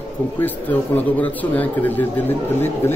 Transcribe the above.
Con la cooperazione anche delle